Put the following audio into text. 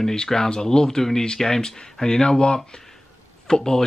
These grounds. I love doing these games, and you know what? Football